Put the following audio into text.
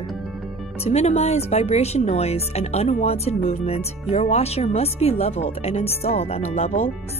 To minimize vibration noise and unwanted movement, your washer must be leveled and installed on a level,